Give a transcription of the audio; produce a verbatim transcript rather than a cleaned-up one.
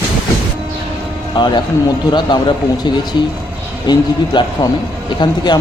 আর এখন মধ্যরাত, আমরা পৌঁছে গেছি এনজিপি প্ল্যাটফর্মে। এখান থেকে।